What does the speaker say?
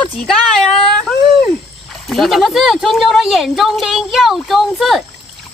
几个呀？你怎么是村中的眼中钉，肉中刺？